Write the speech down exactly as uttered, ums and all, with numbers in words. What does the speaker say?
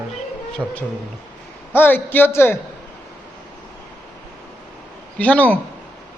সব ছবিগুলো। হ্যাঁ, কি হচ্ছে কিষানু?